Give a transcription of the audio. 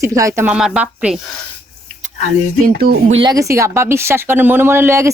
খাওয়াইতাম আমার বাপরে, কিন্তু বুল্লা গেছি আব্বা, বিশ্বাস করেন মনে মনে লইয়া গেছি।